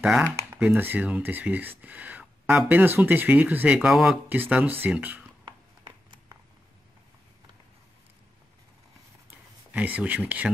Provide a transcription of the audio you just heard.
Tá? Apenas um três fixos. Apenas um três fixos é igual ao que está no centro. Esse último aqui já.